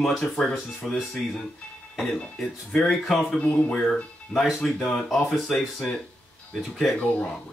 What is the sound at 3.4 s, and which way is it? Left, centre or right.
Speech, centre.